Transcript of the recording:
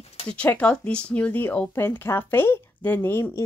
To check out this newly opened cafe. The name